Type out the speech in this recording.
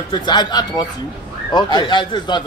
Fix it. I trust you. Okay. This is not.